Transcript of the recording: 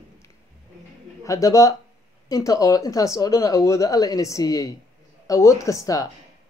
Haddaba intaas oo dhan oo awooda Alla ina siiyey, awood kasta.